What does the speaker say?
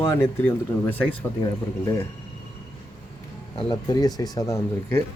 நெத்திலி வந்துட்டு சைஸ் பார்த்தீங்கன்னா எப்படி இருக்குண்டு, நல்ல பெரிய சைஸாக தான் வந்திருக்கு.